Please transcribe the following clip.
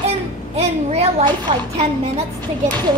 In real life, like 10 minutes to get to